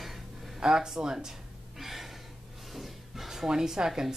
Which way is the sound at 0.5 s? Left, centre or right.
Right.